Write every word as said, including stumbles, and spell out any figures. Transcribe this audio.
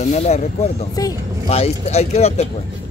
¿Tenés la de recuerdo? Sí. Ahí, ahí quédate pues.